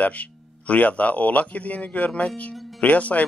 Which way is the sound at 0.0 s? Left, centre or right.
Left.